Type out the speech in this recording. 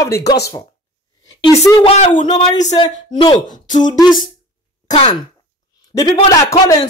Of the gospel. You see why we normally say no to this can. The people that call them.